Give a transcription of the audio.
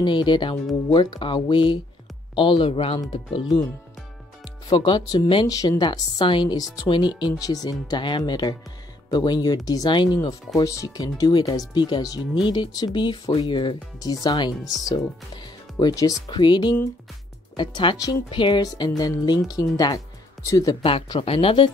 And we'll work our way all around the balloon. Forgot to mention that sign is 20 inches in diameter, but when you're designing, of course, you can do it as big as you need it to be for your designs. So we're just creating, attaching pairs and then linking that to the backdrop. Another